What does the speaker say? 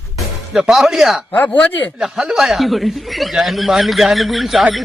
એટલે પાવડિયા. હા ભુવાજી. એટલે હલવાયા. જય હનુમાન જ્ઞાન ગુણ સાગર.